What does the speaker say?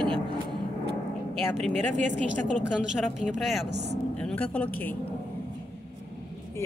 É a primeira vez que a gente tá colocando o xaropinho pra elas. Eu nunca coloquei. E